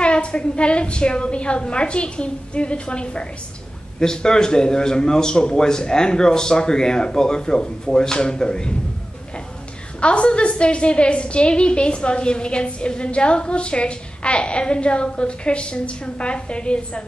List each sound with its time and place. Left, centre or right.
0.0 s a woman's voice: left
4.0 s a man's voice: centre
9.9 s a woman's voice: left